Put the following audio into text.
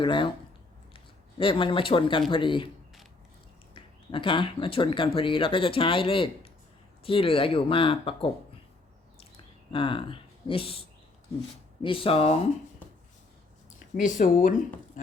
อยู่แล้ว เลขมันมาชนกันพอดี นะคะมาชนกันพอดีเราก็จะใช้เลข ที่เหลืออยู่มาประกบ มี2มี0